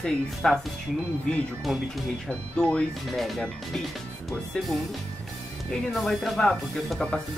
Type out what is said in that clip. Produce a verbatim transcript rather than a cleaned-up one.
Você está assistindo um vídeo com bitrate a dois megabits por segundo, ele não vai travar, porque a sua capacidade